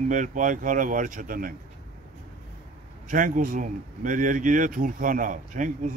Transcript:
Մեր պայքարը վայր չդնենք։ Չենք ուզում մեր երկիրը թուրքանա, չենք ուզում։